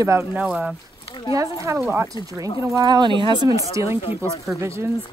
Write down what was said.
About Noah. He hasn't had a lot to drink in a while, and he hasn't been stealing people's provisions.